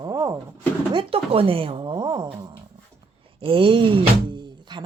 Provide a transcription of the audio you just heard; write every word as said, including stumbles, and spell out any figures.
왜 또 꺼내요? 에이.